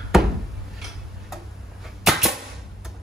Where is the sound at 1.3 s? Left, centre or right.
Centre.